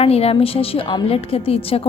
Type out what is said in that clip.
নিরামিষাশী omelette খেতে ইচ্ছা।